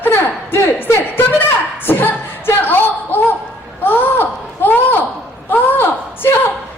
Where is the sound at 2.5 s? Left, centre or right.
Left.